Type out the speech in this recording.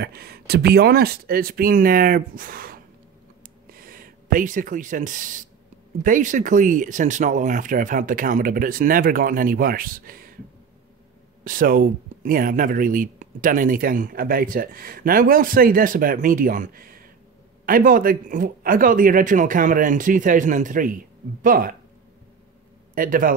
To be honest, it's been there basically since not long after I've had the camera, but it's never gotten any worse. So, yeah, I've never really done anything about it. Now, I will say this about Medion. I got the original camera in 2003, but it developed.